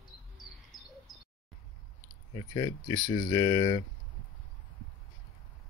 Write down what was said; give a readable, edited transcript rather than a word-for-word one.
Okay, this is the